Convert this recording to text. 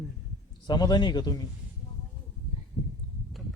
समाधानी आहे का तुम्ही?